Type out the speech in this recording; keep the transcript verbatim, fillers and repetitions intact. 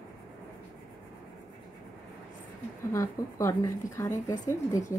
हम आपको कॉर्नर दिखा रहे हैं कैसे, देखिए।